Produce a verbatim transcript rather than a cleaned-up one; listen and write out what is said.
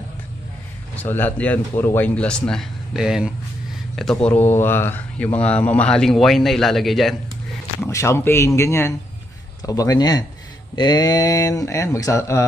So lahat yan puro wine glass na. Then ito puro uh, yung mga mamahaling wine na ilalagay dyan. Mga champagne, ganyan. So abangan niya yan. Then ayan, magsa, uh,